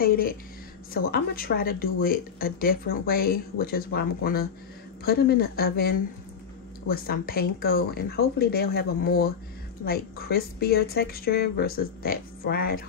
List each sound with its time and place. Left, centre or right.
0.0 s speech: left